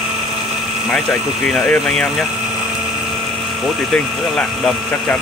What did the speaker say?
Máy chạy cực kỳ là êm anh em nhé. Cối thủy tinh rất là lạng đầm chắc chắn.